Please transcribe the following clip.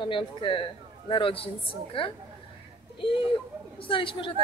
Pamiątkę narodzin synka i uznaliśmy, że tak.